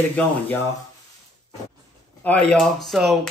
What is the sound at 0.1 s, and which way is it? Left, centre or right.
Speech, centre.